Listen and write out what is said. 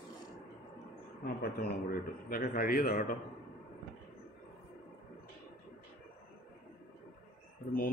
ആ പച്ചമുളകും കൂടി ഇട്ടു. ഇതൊക്കെ കഴിയതാണ് കേട്ടോ. ഒരു 3.